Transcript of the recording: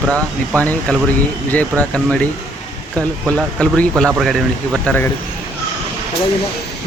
ನಿಪ್ಪಾಣಿ, ಕಲಬುರಗಿ, ವಿಜಯಪುರ, ಕನ್ಮಡಿ, ಕಲಬುರಗಿ, ಕೊಲ್ಹಾಪುರ ಗಾಡಿ ನೋಡಿ ಈಗ ಬರ್ತಾರೆ ಗಾಡಿ. ಪರವಾಗಿಲ್ಲ.